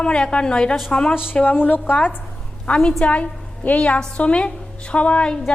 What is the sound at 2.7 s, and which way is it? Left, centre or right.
Speech, centre.